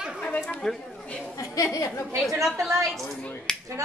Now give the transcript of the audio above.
Okay, turn off the lights. Turn.